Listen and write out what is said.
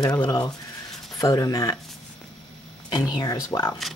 Little photo mat in here as well.